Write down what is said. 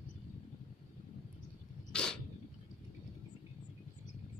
(no speech)